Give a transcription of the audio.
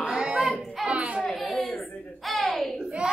Correct answer is A.